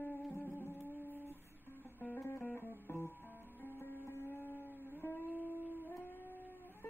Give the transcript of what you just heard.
(no speech)